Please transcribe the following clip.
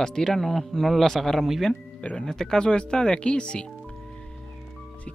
Las tira, no las agarra muy bien. Pero en este caso esta de aquí sí. Así